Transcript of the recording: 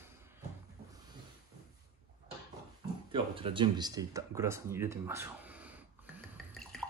ではこちら準備していたグラスに入れてみましょう。